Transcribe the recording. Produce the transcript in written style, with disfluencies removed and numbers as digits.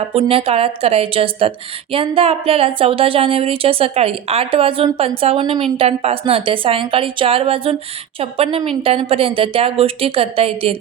पुण्यकाळात करायच्या असतात. यंदा आपल्याला 14 जानेवारीच्या सकाळी 8 वाजून 55 मिनिटांपासनं ते सायंकाळी 4 वाजून 56 मिनिटांपर्यंत त्या गोष्टी करता येतील.